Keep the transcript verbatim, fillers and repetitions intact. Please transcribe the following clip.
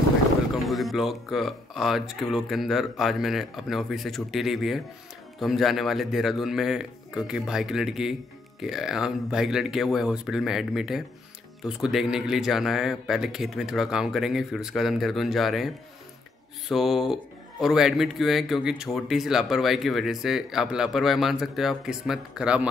Welcome to the blog. आज के blog के अंदर आज मैंने अपने ऑफिस से छुट्टी ली हुई है, तो हम जाने वाले देहरादून में, क्योंकि भाई की लड़की के भाई की लड़की है वो है हॉस्पिटल में एडमिट है, तो उसको देखने के लिए जाना है। पहले खेत में थोड़ा काम करेंगे, फिर उसके बाद हम देहरादून जा रहे हैं। सो और वो एडमिट क्यों है? क्योंकि छोटी सी लापरवाही की वजह से, आप लापरवाही मान सकते हो, आप किस्मत ख़राब।